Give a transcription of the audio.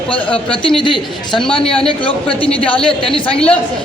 प्रतिनिधी, सन्माननीय अनेक लोकप्रतिनिधी आले, त्यांनी सांगितलं.